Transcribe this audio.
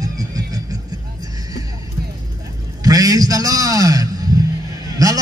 Praise the Lord. The